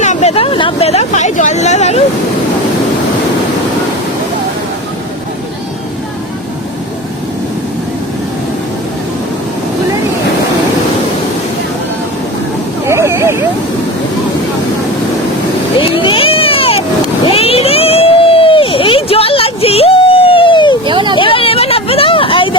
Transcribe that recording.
নামবে দাও, নামবে দাও, পায়ে জল লাগালো। এই রে, এই রে, এই জল লাগছে। এবার এবার নামবে দাও। এই।